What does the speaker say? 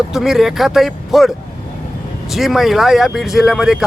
तुम्ही रेखाताई फड, जी महिला या बीड जिल्ह्यामध्ये.